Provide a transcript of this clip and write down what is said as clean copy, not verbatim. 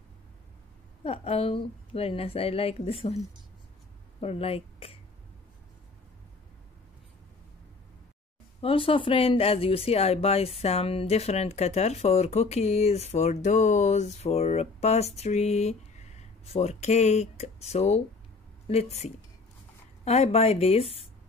Uh-oh, very nice. I like this one. Or like. Also friend, as you see, I buy some different cutter for cookies, for doughs, for pastry, for cake. So let's see. I buy this.